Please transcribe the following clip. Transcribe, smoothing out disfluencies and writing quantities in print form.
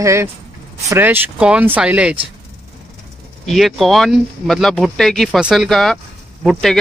है fresh corn silage. ये corn मतलब भुट्टे की फसल का, भुट्टे के।